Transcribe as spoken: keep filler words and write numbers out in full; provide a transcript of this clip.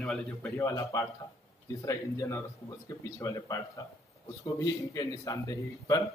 वाले जो पहिए वाला पार्ट था, तीसरा इंजन और उसको उसके पीछे वाले पार्ट था, उसको भी इनके निशानदेही पर।